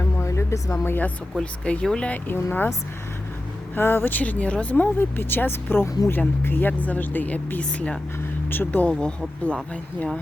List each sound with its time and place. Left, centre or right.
0.0 s a sound: left
0.9 s speech: left
1.4 s speech: centre
2.0 s speech: left
3.8 s speech: left; by 9.6 s centre